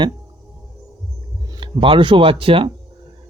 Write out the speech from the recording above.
1200 বাচ্চা।